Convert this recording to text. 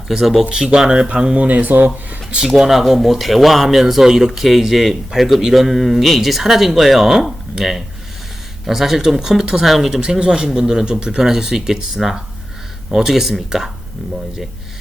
그래서 뭐 기관을 방문해서 직원하고 뭐 대화하면서 이렇게 이제 발급 이런 게 이제 사라진 거예요. 네. 사실 좀 컴퓨터 사용이 좀 생소하신 분들은 좀 불편하실 수 있겠으나 어쩌겠습니까? 뭐 이제.